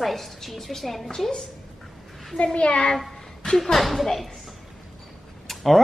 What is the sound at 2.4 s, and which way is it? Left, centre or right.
Speech, left.